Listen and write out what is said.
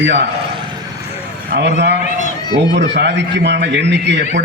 ஐயா அவர்தான் ஒவ்வொரு சாதிக்குமான எண்ணிக்கை எப்படி.